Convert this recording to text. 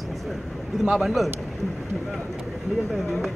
ఇది మా బండిలో. ఎందుకంటే.